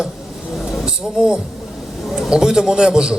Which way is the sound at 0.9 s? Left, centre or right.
Centre.